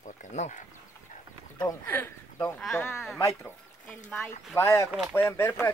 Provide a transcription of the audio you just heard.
Porque no. Don, el maestro. El maestro. Vaya, como pueden ver, pues.